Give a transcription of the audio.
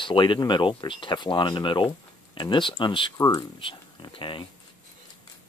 Insulated in the middle, there's Teflon in the middle, and this unscrews, okay?